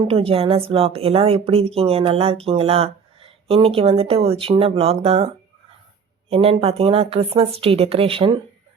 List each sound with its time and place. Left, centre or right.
0.1 s a woman's voice: right
6.3 s a woman's voice: right